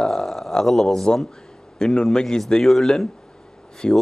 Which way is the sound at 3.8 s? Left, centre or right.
Centre.